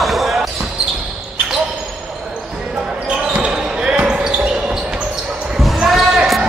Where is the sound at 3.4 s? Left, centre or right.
Centre.